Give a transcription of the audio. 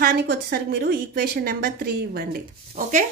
దానికి వచ్చేసరికి మీరు ఈక్వేషన్ నెంబర్ 3 ఇవ్వండి. ఓకే.